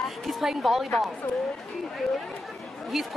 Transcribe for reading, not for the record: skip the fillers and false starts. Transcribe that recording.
He's playing volleyball. He's